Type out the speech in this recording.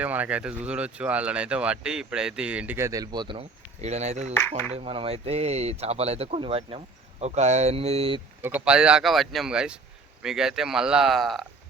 మనకైతే చూడొచ్చు, వాళ్ళనైతే పట్టి ఇప్పుడైతే ఇంటికైతే వెళ్ళిపోతున్నాం. ఈడనైతే చూసుకోండి, మనమైతే చేపలు అయితే కొన్ని పట్టినాం, ఒక 8 ఒక 10 దాకా పట్టినాం గైస్. మీకైతే మళ్ళా.